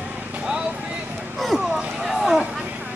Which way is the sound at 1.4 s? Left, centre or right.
Centre.